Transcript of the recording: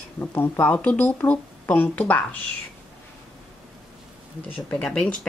No ponto alto duplo, ponto baixo. Deixa eu pegar bem de